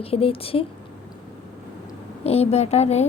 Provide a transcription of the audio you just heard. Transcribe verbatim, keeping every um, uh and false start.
রেখে দিচ্ছি। এই ব্যাটারে।